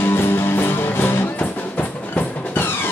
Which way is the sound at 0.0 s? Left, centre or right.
Left.